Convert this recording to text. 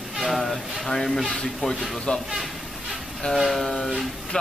Han är en musikpojke trots allt.